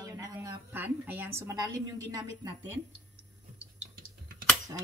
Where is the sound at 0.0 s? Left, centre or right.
Centre.